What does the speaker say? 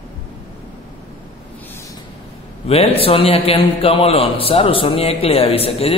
Well, Sonia can come alone. સારું, સોનિયા એકલી આવી શકે છે.